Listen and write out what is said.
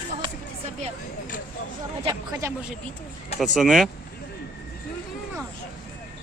Господи, забег. Хотя бы же битву. Пацани. Ну, наш.